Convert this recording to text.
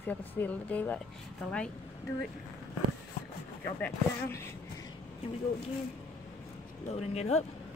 If y'all can see the daylight, the light, do it. Drop back down. Here we go again. Loading it up.